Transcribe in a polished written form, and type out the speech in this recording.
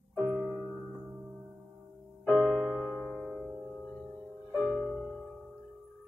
(no speech)